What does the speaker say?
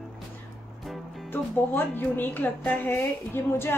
तो बहुत यूनिक लगता है ये मुझे।